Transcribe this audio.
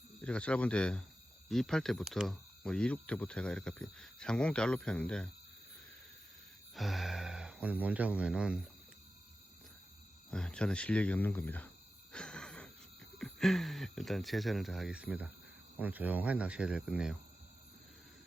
이렇게 짧은데 28대부터 뭐 26대부터 해가 이렇게 30대 알로 폈는데, 오늘 못 잡으면은 저는 실력이 없는 겁니다. 일단 최선을 다하겠습니다. 오늘 조용하게 낚시해야 될 겠네요.